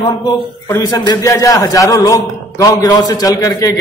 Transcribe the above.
हमको परमिशन दे दिया जाए। हजारों लोग गांव गिराव से चल करके।